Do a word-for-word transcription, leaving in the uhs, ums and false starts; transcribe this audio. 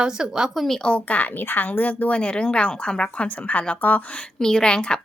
รู้สึกว่าคุณมีโอกาสมีทางเลือกด้วยในเรื่องราวของความรักความสัมพันธ์ แล้วก็มีแรงขับ